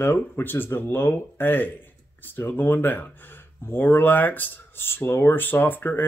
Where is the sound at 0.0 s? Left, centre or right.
Left.